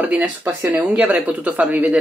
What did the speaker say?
Ordine su Passione Unghie avrei potuto farvi vedere.